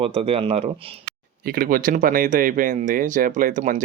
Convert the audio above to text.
పోతుంది అన్నారు. ఇక్కడికి వచ్చిన పని అయితే అయిపోయింది. చేపలు అయితే మంచి.